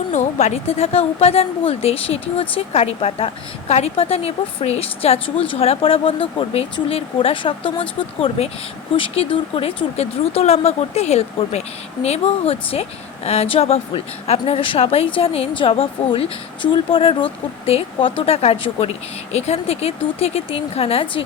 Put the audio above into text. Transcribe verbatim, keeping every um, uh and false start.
জন্য বাড়িতে থাকা উপাদান বলতে সেটি হচ্ছে কারি পাতা। কারি পাতা নেব ফ্রেশ, যা চুল ঝরা পড়া বন্ধ করবে, চুলের গোড়া শক্ত মজবুত করবে, খুশকি দূর করে চুলকে দ্রুত লম্বা করতে হেল্প করবে। নেব হচ্ছে জবা ফুল। আপনারা সবাই জানেন জবা ফুল চুল পড়া রোধ করতে কতটা কার্যকরী। এখান থেকে দু থেকে তিনখানা যে।